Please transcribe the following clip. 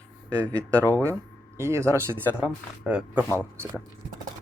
Відтаровую. І зараз 60 грам крохмалу сиплю.